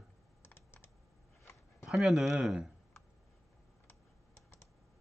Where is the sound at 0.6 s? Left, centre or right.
Left.